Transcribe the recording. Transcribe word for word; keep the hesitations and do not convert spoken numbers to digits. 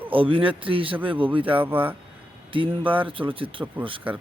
অভিনেত্রী হিসাবে ববিতা আপা তিনবার চলচ্চিত্র পুরস্কার।